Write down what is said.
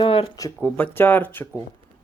Батярчику, батярчику.